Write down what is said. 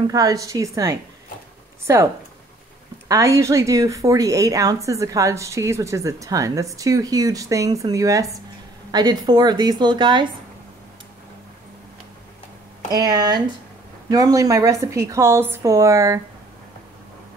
Cottage cheese tonight. So I usually do 48 ounces of cottage cheese, which is a ton. That's two huge things in the US. I did 4 of these little guys. And normally my recipe calls for